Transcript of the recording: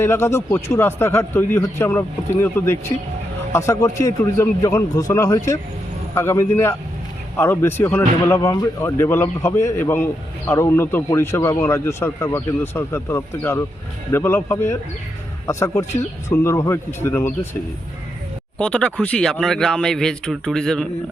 এলাকাতেও প্রচুর রাস্তাঘাট তৈরি হচ্ছে, আমরা প্রতিনিয়ত দেখছি। আশা করছি এই ট্যুরিজম যখন ঘোষণা হয়েছে, আগামী দিনে আরও বেশি ওখানে ডেভেলপ হবে এবং আরও উন্নত পরিষেবা এবং রাজ্য সরকার বা কেন্দ্র সরকার তরফ থেকে আরও ডেভেলপ হবে। আশা করছি সুন্দরভাবে কিছুদিনের মধ্যে সেজে। কতটা খুশি আপনার গ্রাম এই ভেজ ট্যুরিজম?